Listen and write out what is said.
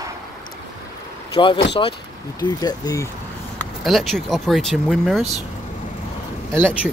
Driver's side, you do get the electric operating wing mirrors, electric